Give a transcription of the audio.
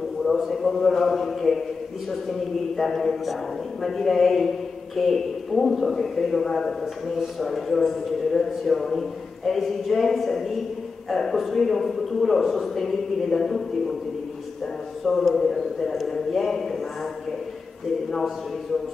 Secondo logiche di sostenibilità ambientale, ma direi che il punto che credo vada trasmesso alle giovani generazioni è l'esigenza di costruire un futuro sostenibile da tutti i punti di vista, non solo della tutela dell'ambiente, ma anche delle nostre risorse.